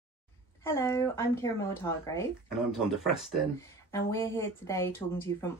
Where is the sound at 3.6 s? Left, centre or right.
Centre.